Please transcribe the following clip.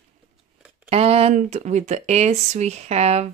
And with the S we have